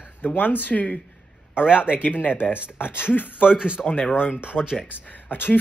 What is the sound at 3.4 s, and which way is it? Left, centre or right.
Speech, right.